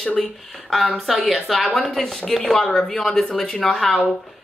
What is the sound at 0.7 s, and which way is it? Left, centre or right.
A woman's voice, centre.